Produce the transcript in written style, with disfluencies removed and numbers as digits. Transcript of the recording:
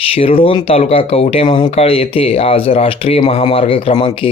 शिरढोण तालुका कवठे महांकाळ येथे आज राष्ट्रीय महामार्ग क्रमांक.